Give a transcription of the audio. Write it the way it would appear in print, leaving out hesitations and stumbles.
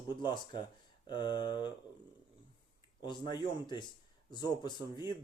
Будь ласка, ознайомтесь з описом відео.